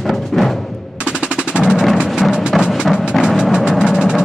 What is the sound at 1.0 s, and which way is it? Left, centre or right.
Machine gun, centre.